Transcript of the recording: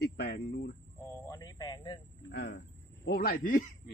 อีกแปลงนู่นนะ อ๋ออันนี้แปลงหนึ่ง เออโอ้หลายที่